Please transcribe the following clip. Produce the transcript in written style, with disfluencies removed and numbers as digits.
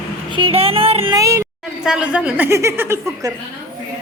शिड्यांवर नाही. चालू झालं नाही लवकर.